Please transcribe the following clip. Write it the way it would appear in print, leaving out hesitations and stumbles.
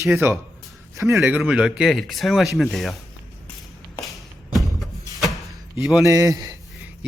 해서 3열 legroom을 넓게 이렇게 사용하시면 돼요. 이번에.